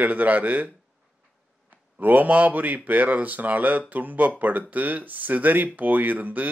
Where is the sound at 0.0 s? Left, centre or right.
Right.